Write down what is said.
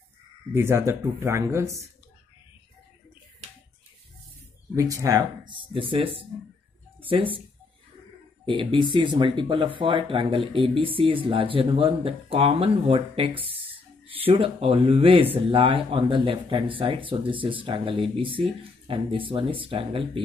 These are the two triangles which have, this is, since ABC is multiple of 5, triangle ABC is larger than 1, the common vertex should always lie on the left hand side. So this is triangle ABC and this one is triangle.